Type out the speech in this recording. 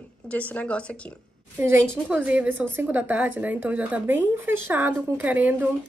Desse negócio aqui. Gente, inclusive, são 5 da tarde, né? Então já tá bem fechado com querendo.